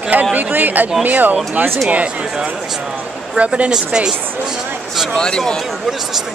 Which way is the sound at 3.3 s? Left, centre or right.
Right.